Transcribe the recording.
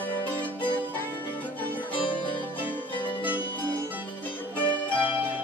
(no speech)